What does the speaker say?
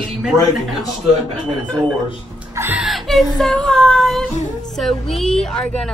Break and get stuck between floors. It's so hot. So we are gonna